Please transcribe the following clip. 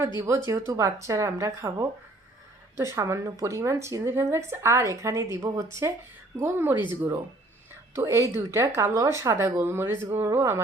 দিব, যেহেতু বাচ্চারা আমরা খাবো, তো সামান্য পরিমাণ চিলি ফ্লেক্স। আর এখানে দিব হচ্ছে গোলমরিচ গুঁড়ো। তো এই দুইটা কালো আর সাদা গোলমরিচ গুঁড়ো আমার।